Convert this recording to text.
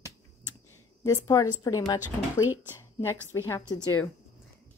This part is pretty much complete. Next we have to do